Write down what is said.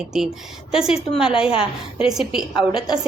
येतील. तसेच तुम्हाला ह्या रेसिपी आवडत असेल.